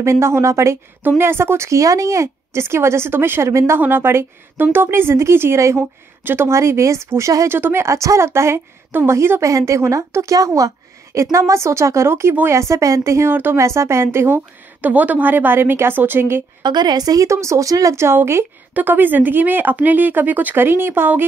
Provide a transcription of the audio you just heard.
शर्मिंदा होना पड़े। तुमने ऐसा कुछ किया नहीं है जिसकी वजह से तुम्हें शर्मिंदा होना पड़े। तुम तो अपनी ज़िंदगी जी रहे हो, जो तुम्हारी वेशभूषा है, जो तुम्हें अच्छा लगता है, तुम वही तो पहनते हो ना, तो क्या हुआ? इतना मत सोचा करो कि वो ऐसे पहनते हैं और तुम ऐसा पहनते हो तो वो तुम्हारे बारे में क्या सोचेंगे। अगर ऐसे ही तुम सोचने लग जाओगे तो कभी ज़िंदगी में अपने लिए कभी कुछ कर ही नहीं पाओगे।